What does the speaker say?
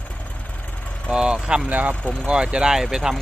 ก็ค่ำแล้วครับ ผมก็จะได้ไปทำ